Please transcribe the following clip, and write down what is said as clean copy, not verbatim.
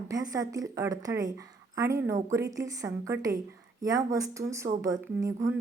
अभ्यासातील अडथळे आणि नोकरीतील संकटे या वस्तूंसोबत निघून.